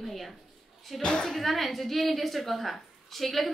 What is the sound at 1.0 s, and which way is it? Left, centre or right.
Speech, centre.